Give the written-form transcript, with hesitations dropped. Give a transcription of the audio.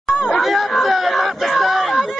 Get up there and Martenstein!